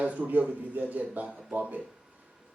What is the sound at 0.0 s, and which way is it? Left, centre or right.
Speech, right.